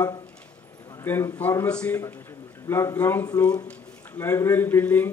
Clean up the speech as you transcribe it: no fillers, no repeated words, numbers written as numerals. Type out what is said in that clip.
Then pharmacy block ground floor, library building.